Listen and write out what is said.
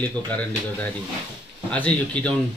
को कारणले गर्दाखेरि आजै यो किडाउन।